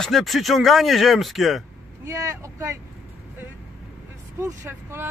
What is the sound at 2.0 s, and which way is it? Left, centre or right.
Speech, right.